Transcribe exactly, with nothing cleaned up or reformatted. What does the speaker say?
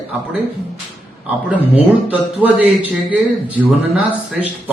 આપણે આપણે મૂળ તત્વ જ એ છે કે જીવનના શ્રેષ્ઠ.